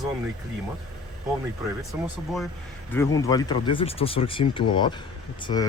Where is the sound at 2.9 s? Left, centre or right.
Centre.